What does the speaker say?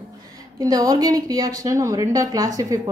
இந்த ஆர்கானிக் ரியாக்ஷனை நம்ம ரெண்டாக கிளாஸிஃபை.